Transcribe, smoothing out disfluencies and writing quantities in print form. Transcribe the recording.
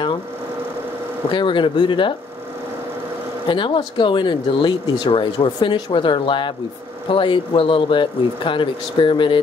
Okay, we're going to boot it up. And now let's go in and delete these arrays. We're finished with our lab. We've played a little bit. We've kind of experimented.